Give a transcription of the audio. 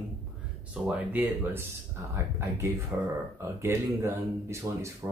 So what I did was I gave her a Gatling gun. This one is from